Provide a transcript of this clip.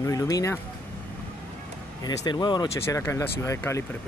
Ilumina en este nuevo anochecer acá en la ciudad de Cali.